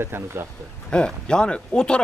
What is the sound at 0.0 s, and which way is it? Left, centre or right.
Speech, right.